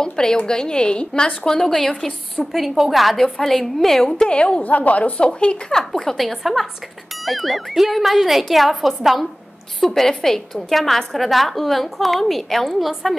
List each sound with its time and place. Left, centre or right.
0.0 s a woman's voice: centre
1.6 s a woman's voice: centre
2.5 s a woman's voice: centre
3.2 s a woman's voice: centre
4.3 s a woman's voice: left
4.6 s a woman's voice: left
5.2 s a woman's voice: left
5.8 s a woman's voice: centre
6.1 s a woman's voice: centre